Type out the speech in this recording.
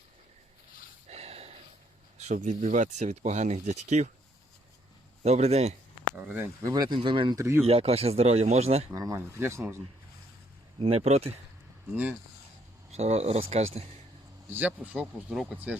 Щоб відбиватися від поганих дядьків. Добрий день. Добрий день. Ви берете в мене інтерв'ю? Як ваше здоров'я, можна? Нормально, звісно, можна. Не проти? Ні. Що розкажете? Я прийшов поздоровкатися.